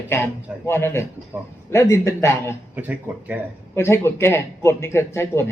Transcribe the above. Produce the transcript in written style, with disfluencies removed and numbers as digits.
การ ใช่ ว่านั่นเหรอ ถูกต้อง แล้วดินเป็นด่างล่ะ ก็ใช้กรดแก้ ก็ใช้กรดแก้กรดนี่ก็ใช้ตัวไหน